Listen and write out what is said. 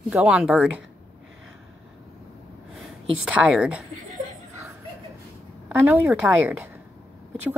Go on, bird. He's tired. I know you're tired, but you